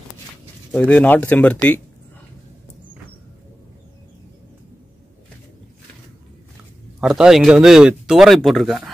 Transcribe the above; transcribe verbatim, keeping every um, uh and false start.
So இது நாட்டு செம்பருத்தி. அடுத்தா இங்கே வந்து துவரை போட்டிருக்கேன்.